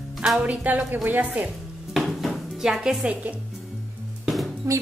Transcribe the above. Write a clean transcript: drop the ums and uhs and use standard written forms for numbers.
Ahorita lo que voy a hacer, ya que seque, mi